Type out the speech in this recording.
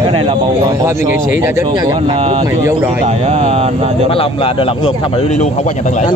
Cái này là bầu Hôm nghệ sĩ đã đến gặp mặt lúc mày vô rồi. Má Long là đời làm thủ tục xong rồi đi luôn, không qua nhà tang lễ.